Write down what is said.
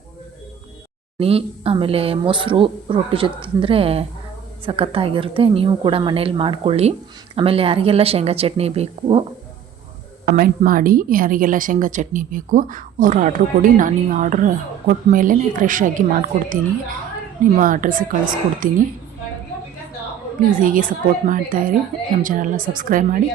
ಆಮೇಲೆ ಮೊಸರು ರೊಟ್ಟಿ ಜೊತೆ ತಿಂದರೆ ಸಖತ್ತಾಗಿರುತ್ತೆ. ನೀವು ಕೂಡ ಮನೇಲಿ ಮಾಡ್ಕೊಳ್ಳಿ. ಆಮೇಲೆ ಯಾರಿಗೆಲ್ಲ ಶೇಂಗಾ ಚಟ್ನಿ ಬೇಕು ಕಮೆಂಟ್ ಮಾಡಿ. ಯಾರಿಗೆಲ್ಲ ಶೇಂಗಾ ಚಟ್ನಿ ಬೇಕು ಅವ್ರು ಆರ್ಡ್ರು ಕೊಡಿ. ನಾನು ನೀವು ಆರ್ಡ್ರ್ ಕೊಟ್ಟ ಮೇಲೆ ಫ್ರೆಶ್ ಆಗಿ ಮಾಡಿಕೊಡ್ತೀನಿ, ನಿಮ್ಮ ಅಡ್ರೆಸ್ಸಿಗೆ ಕಳಿಸ್ಕೊಡ್ತೀನಿ. ಪ್ಲೀಸ್ ಹೀಗೆ ಸಪೋರ್ಟ್ ಮಾಡ್ತಾಯಿರಿ. ನಮ್ಮ ಚಾನಲ್ನ ಸಬ್ಸ್ಕ್ರೈಬ್ ಮಾಡಿ.